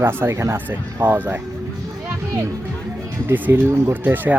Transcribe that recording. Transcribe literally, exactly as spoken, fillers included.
আচার এখানে আছে, পাওয়া যায়। হুম। ডিসিল ঘুরতে এসে।